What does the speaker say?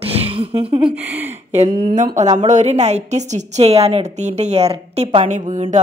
എന്നും നമ്മളൊരു nightie stitch ചെയ്യാനെടുത്തതിന്റെ ഇരട്ടി പണി വീണ്ടും.